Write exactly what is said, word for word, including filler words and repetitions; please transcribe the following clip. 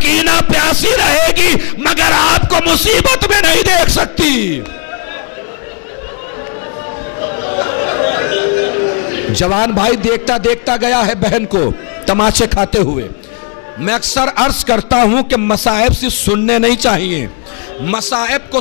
सकीना प्यासी रहेगी मगर आपको मुसीबत में नहीं देख सकती। जवान भाई देखता देखता गया है बहन को तमाचे खाते हुए। मैं अक्सर अर्ज करता हूं कि मसाइब सिर्फ सुनने नहीं चाहिए, मसाइब को।